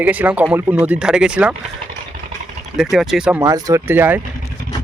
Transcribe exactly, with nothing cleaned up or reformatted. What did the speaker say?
গেছিলাম, কমলপুর নদীর ধারে গেছিলাম। দেখতে পাচ্ছি সব মাছ ধরতে যায়।